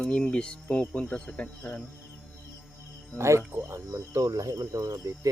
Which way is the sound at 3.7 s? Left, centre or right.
Right.